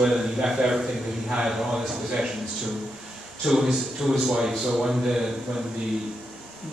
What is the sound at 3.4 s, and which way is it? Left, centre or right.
A man's voice, centre.